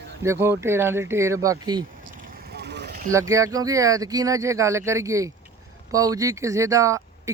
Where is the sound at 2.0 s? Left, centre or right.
Right.